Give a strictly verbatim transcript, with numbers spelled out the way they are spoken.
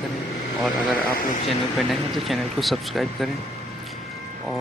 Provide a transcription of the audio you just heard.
करें और अगर आप लोग चैनल पर नए हैं तो चैनल को सब्सक्राइब करें। और।